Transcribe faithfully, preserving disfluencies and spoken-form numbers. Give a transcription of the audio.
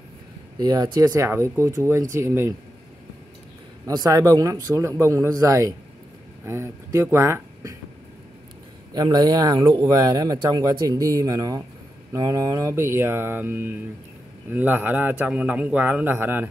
Thì uh, chia sẻ với cô chú anh chị mình, nó sai bông lắm, số lượng bông nó dày. Đấy, tiếc quá. Em lấy hàng lụ về đấy mà trong quá trình đi mà nó nó nó nó bị uh, lở ra, trong nó nóng quá nó lở ra này.